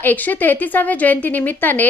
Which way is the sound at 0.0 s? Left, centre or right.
Left.